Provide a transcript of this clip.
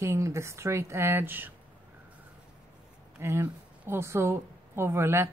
The straight edge and also overlap.